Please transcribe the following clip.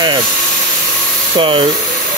Have. So.